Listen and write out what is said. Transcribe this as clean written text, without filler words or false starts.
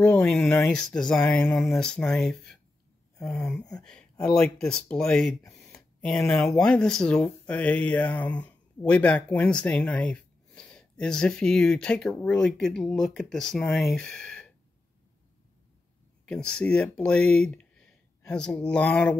Really nice design on this knife. I like this blade. And why this is a Wayback Wednesday knife is if you take a really good look at this knife, you can see that blade has a lot of